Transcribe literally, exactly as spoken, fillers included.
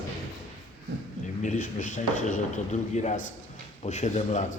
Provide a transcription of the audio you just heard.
I mieliśmy szczęście, że to drugi raz po siedem lat.